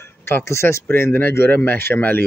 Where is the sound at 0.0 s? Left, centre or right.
Left.